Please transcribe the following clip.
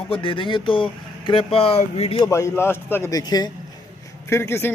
को दे देंगे। तो कृपया वीडियो भाई लास्ट तक देखें, फिर किसी।